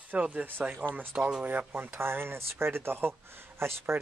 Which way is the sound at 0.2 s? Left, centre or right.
Right.